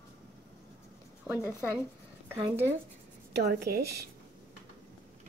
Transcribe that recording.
When the sun kinda darkish.